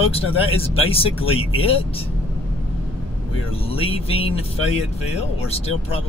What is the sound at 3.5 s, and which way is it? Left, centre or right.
Speech, centre.